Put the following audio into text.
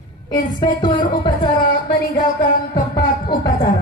Inspektur upacara meninggalkan tempat upacara.